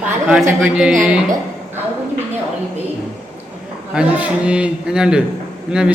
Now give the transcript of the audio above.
പാല് കുഞ്ഞി. ഞാനുണ്ട്. ആ കുഞ്ഞ് പിന്നെ ഉറങ്ങിപ്പോയി. അനുഷിനി എന്നാണ്ട് എന്നാ?